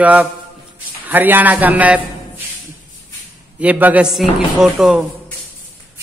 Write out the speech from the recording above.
आप हरियाणा का मैप, ये भगत सिंह की फोटो।